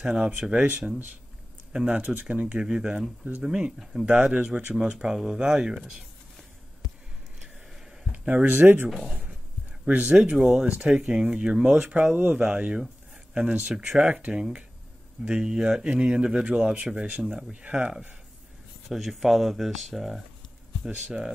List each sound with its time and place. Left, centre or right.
0.0 s speech: centre
1.7 s speech: right
2.6 s speech: centre
8.1 s a sound: right
8.5 s speech: right
8.9 s speech: centre
9.8 s speech: right
10.3 s speech: centre
10.7 s speech: right
14.3 s speech: centre
18.9 s speech: centre